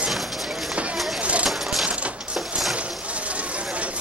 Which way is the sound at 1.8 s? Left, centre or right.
Right.